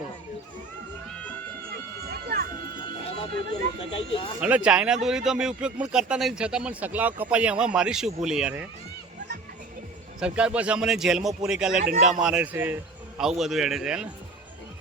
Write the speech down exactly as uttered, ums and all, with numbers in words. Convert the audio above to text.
અને ચાઇના દોરી તો અમે ઉપયોગ પણ કરતા નથી, છતાં મને સકલાઓ કપાઈ જાય. એમાં મારી શું ભૂલ યાર? હે સરકાર બસ અમને જેલમાં પૂરી કાલે દંડા મારે છે, આવું બધું હેડે છે, હે ને.